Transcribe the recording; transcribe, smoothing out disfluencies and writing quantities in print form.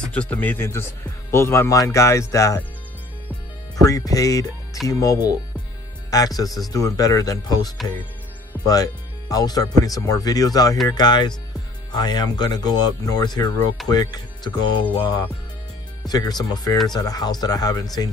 It's just amazing. It just blows my mind, guys, that prepaid T-Mobile access is doing better than postpaid. But I will start putting some more videos out here, guys. I am going to go up north here real quick to go figure some affairs at a house that I haven't seen.